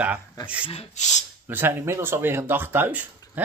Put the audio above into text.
Ja. We zijn inmiddels alweer een dag thuis.